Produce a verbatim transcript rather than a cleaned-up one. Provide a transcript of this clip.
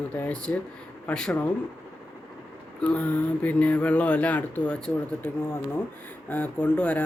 തേച്ച് ഭക്ഷണവും പിന്നെ വെള്ളമെല്ലാം അടുത്ത് വെച്ച് കൊടുത്തിട്ടിങ്ങ് വന്നു. കൊണ്ടുവരാൻ.